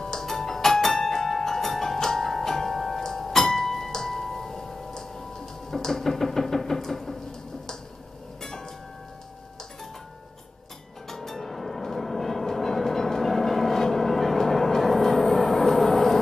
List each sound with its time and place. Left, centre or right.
0.0 s music: centre
5.7 s a sound: centre
8.4 s vehicle: centre
11.1 s train: centre